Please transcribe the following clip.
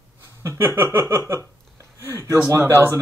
Your 1,000.